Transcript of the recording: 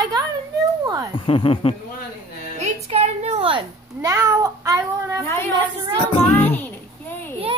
I got a new one. I've been wanting that. Each got a new one. Now I won't have to mess around. Mine. Yay.